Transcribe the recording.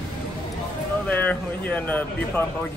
Hello there, we're here in the Bipang.